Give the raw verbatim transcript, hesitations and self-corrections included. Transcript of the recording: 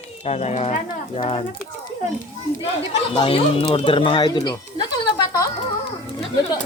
Yan, yan, yan. Line order mga idol oh. Luto na ba to? Luto.